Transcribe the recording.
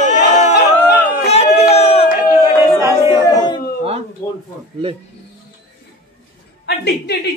ले।